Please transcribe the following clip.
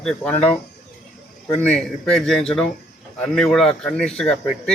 కొనడం, కొన్ని రిపేర్ చేయించడం అన్నీ కూడా కన్నిష్టగా పెట్టి.